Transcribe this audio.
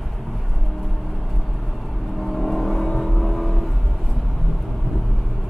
(no speech)